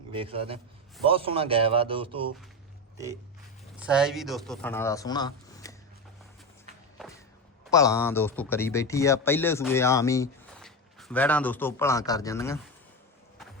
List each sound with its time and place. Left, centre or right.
0.1 s speech: centre
3.8 s speech: centre
7.7 s speech: centre